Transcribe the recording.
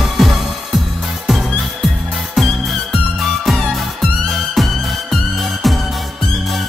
(no speech)